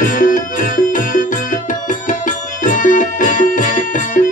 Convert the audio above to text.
(no speech)